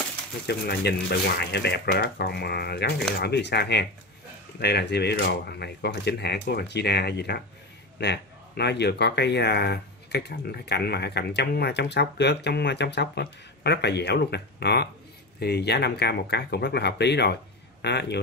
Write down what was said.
Nói chung là nhìn bề ngoài thì đẹp rồi đó, còn mà gắn điện thoại biết sao ha. Đây là J7 Pro, thằng này có chính hãng của thằng China hay gì đó nè. Nó vừa có cái cạnh mà cái cạnh chống chống sóc, rớt chống chống sóc đó, nó rất là dẻo luôn nè. Đó thì giá 5k một cái cũng rất là hợp lý rồi đó, nhiều.